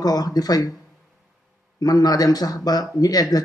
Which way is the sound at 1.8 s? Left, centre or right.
Left.